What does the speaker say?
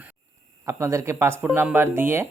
আপনাদেরকে passport number দিয়ে।